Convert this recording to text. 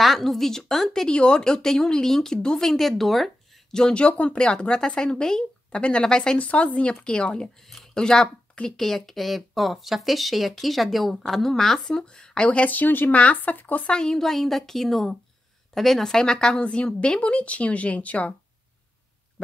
Tá? No vídeo anterior, eu tenho um link do vendedor, de onde eu comprei, ó. Agora tá saindo bem, tá vendo? Ela vai saindo sozinha, porque, olha, eu já cliquei aqui, ó, já fechei aqui, já deu no máximo. Aí o restinho de massa ficou saindo ainda aqui no... Tá vendo? Saiu um macarrãozinho bem bonitinho, gente, ó.